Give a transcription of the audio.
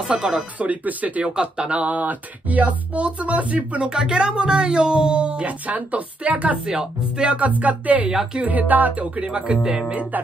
朝からクソリプしててよかったなーって。いや、スポーツマンシップのかけらもないよー。いや、ちゃんと捨てアカっすよ。捨てアカ使って野球下手って送りまくってメンタル。